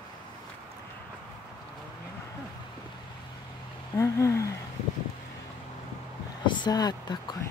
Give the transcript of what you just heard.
Ага. Сад такой.